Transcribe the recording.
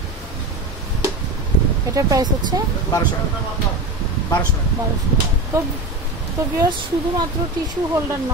এটার প্রাইস হচ্ছে 1200 টাকা। 1200 টাকা। 1200। তো ভিউয়ার্স, শুধুমাত্র টিস্যু হোল্ডার।